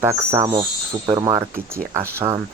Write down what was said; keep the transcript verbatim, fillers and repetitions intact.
Так само в супермаркеті Ашан.